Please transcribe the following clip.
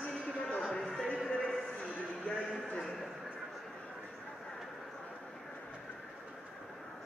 Кимоно представитель России Илья Юдин.